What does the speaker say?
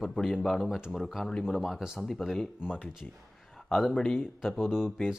பொற்பொடியன் பானு மற்றும் ஒரு காணொலி மூலமாக சந்திப்பதில் மகிழ்ச்சி. அதன்படி தற்போது.